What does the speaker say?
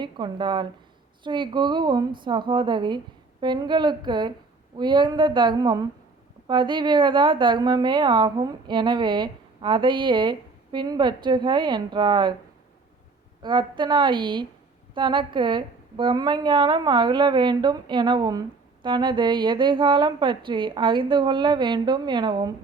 கொண்டாள். ஸ்ரீ குருவும், சகோதரி, பெண்களுக்கு உயர்ந்த தர்மம் பதிவிரதா தர்மமே ஆகும். எனவே அதையே பின்பற்றுக என்றார். ரத்னாயி தனக்கு பிரம்மஞானம் அருள வேண்டும் எனவும் தனது எதிர்காலம் பற்றி அறிந்து கொள்ள வேண்டும் எனவும்.